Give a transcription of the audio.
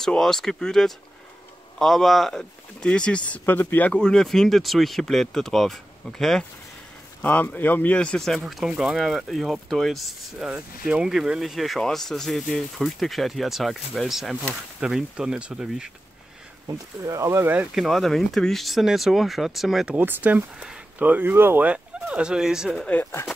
So ausgebildet, aber das ist bei der Bergulme findet solche Blätter drauf, okay? Ja, mir ist jetzt einfach darum gegangen, ich habe da jetzt die ungewöhnliche Chance, dass ich die Früchte gescheit herzeige, weil es einfach der Wind da nicht so erwischt. Und, aber weil genau der Wind erwischt es ja nicht so, schaut mal trotzdem da überall, also ist.